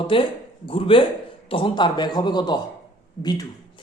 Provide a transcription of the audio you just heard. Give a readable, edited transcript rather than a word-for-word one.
ঘুরবে, তখন তার বেগ হবে কত? V2।